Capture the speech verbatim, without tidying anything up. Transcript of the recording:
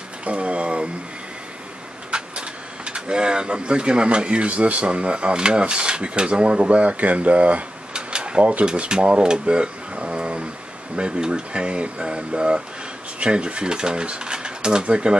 Um, and I'm thinking I might use this on the, on this because I want to go back and uh, alter this model a bit, um, maybe repaint and uh, just change a few things. And I'm thinking I